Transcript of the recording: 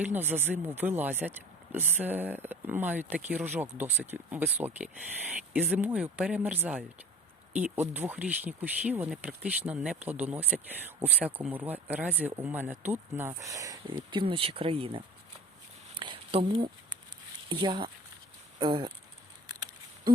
Сильно за зиму вилазять, мають такий рожок досить високий, і зимою перемерзають. І от двохрічні кущі вони практично не плодоносять у всякому разі у мене тут, на півночі країни. Тому я.